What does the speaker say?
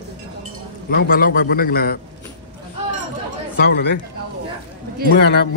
ລອງໄປ ລອງໄປມື້ໜຶ່ງແລ້ວ ເຊົາແລ້ວເດ້ ເມື່ອລະ.